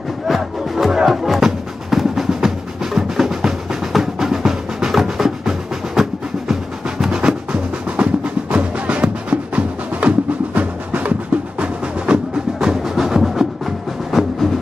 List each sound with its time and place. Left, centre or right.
0.3 s music: centre
12.5 s music: centre